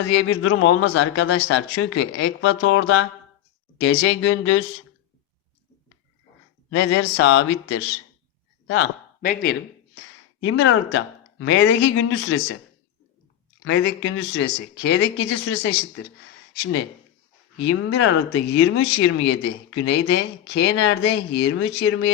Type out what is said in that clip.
Diye bir durum olmaz arkadaşlar. Çünkü ekvatorda gece gündüz nedir? Sabittir. Tamam. Bekleyelim. 21 Aralık'ta M'deki gündüz süresi. M'deki gündüz süresi K'deki gece süresi eşittir. Şimdi 21 Aralık'ta 23-27 güneyde, K nerede? 23-27.